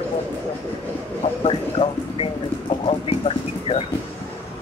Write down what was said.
Offering of Albina Teacher.